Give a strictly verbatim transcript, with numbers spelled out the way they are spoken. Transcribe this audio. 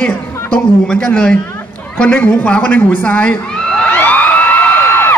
ตรงหูเหมือนกันเลย คนหนึ่งหูขวาคนหนึ่งหูซ้าย